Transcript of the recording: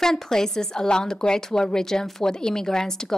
Places along the Great Wall region for the immigrants to go.